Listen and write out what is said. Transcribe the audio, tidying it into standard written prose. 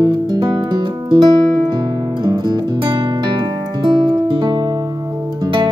(no speech)